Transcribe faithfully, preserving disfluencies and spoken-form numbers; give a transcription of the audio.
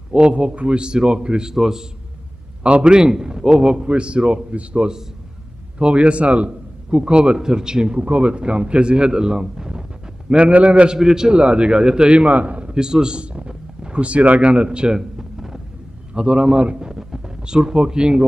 Ով հոգւոյս սիրող Քրիստոս, ապրինք, ով հոգւոյս սիրող Քրիստոս, թող ես ալ քու քովդ թռչիմ, քու քովդ գամ, քեզի հետ ըլլամ։ Մեռնելէն վերջ պիտի չըլլայ ատիկա, եթէ հիմա Յիսուս քու սիրականդ չէ։ Ատոր համար Սուրբ Հոգիին։